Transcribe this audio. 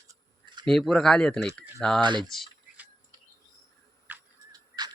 ನೀ ಪೂರ ಖಾಲಿ ಆತು ನೈಟ್ ದಾಲೆಜ್ಜಿ.